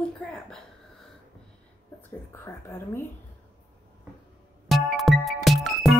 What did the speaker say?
Holy crap. That scared the crap out of me.